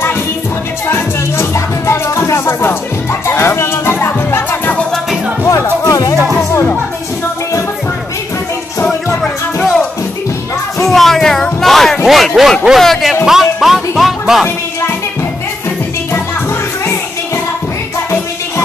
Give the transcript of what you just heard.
Hold on, hold on, hold on. So you already know. Who are here live? Hold, hold, hold. Back, back, back, back.